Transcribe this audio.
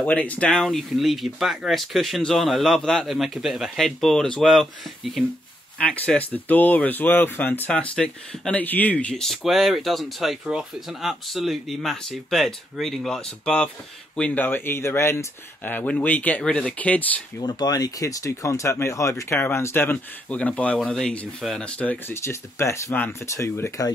When it's down, you can leave your backrest cushions on. I love that. They make a bit of a headboard as well. You can access the door as well, fantastic. And it's huge, it's square, it doesn't taper off. It's an absolutely massive bed. Reading lights above, window at either end. When we get rid of the kids, if you want to buy any kids, do contact me at Highbridge Caravans Devon. We're going to buy one of these, in fairness to it, because it's just the best van for two with a